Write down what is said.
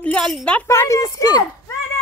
That part is skip.